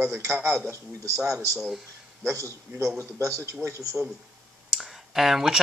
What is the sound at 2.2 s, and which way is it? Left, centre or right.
A man's voice, right.